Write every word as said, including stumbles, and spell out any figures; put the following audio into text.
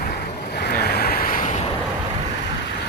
เนี่ย